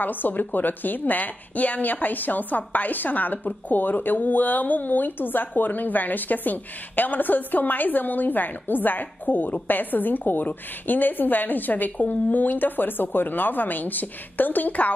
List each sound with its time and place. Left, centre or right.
0.0 s a woman's voice: left